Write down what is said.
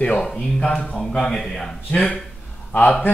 인간 건강에 대한. 즉 앞에.